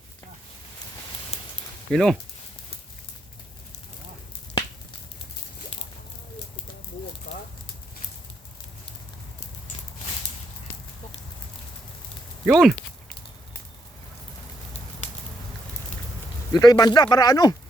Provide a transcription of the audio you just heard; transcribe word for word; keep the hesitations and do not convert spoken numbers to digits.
You know. Yun. Dito yung banda para ano.